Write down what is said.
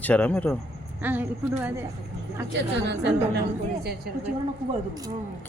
ఇచ్చారా మీరు? ఇప్పుడు అదే.